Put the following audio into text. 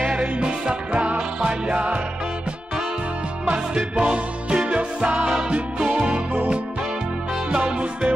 Querem nos atrapalhar. Mas que bom que Deus sabe tudo, não nos deu.